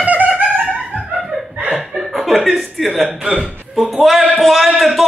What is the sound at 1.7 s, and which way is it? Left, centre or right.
Chuckle, centre.